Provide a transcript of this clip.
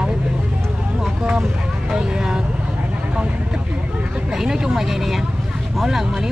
Ủng hộ cơm thì con tích lũy, nói chung là vậy nè, mỗi lần mà nếu.